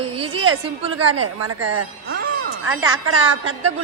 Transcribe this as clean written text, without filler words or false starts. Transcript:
Easy simple గానే మనకు. అంటే అక్కడ పెద్ద గుడి.